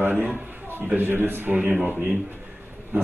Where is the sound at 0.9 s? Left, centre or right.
Right.